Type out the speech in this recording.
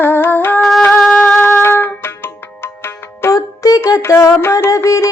పొత్తిక తామర.